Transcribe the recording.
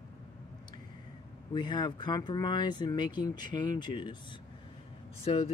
We have compromise and making changes. So